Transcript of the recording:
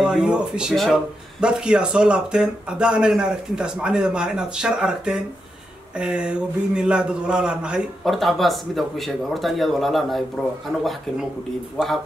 You Official. Dadkii aa soo laabteen. Haddaa anagana aragtintaas macnaheeda maaha inaad shar aragteen. Biidni Illah dad walaalaa nahay. Horta Cabaas, midaan kuu sheega, horta aniyaad walaalaan nahay, bro. Anagu wax kelmo ku dhihin waxaa.